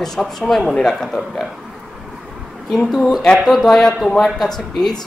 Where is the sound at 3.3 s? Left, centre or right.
Centre.